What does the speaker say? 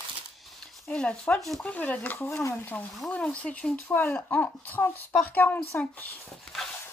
Et la toile, du coup, je vais la découvrir en même temps que vous. Donc c'est une toile en 30 par 45.